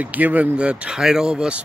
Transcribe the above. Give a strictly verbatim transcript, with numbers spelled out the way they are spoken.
Given the title of us.